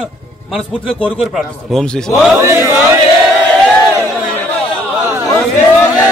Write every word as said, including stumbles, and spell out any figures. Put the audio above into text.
మనస్ఫూర్తిగా కోరుకోరి ప్రార్థిస్తున్నాం. ఓం శ్రీ.